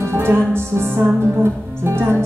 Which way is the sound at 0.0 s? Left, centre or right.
Right.